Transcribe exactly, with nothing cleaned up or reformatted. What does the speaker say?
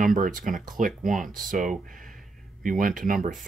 Number, it's gonna click once. So if you went to number